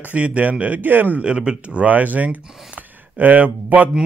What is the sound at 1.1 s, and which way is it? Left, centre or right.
Speech, centre.